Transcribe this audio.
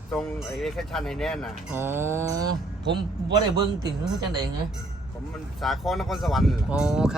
ส่งไอ้แคปชั่นให้แน่น่ะ อ๋อผมบ่ได้เบิ่งถึงจังได๋ไง ผมมันสาครนครสวรรค์นั่นล่ะ อ๋อคร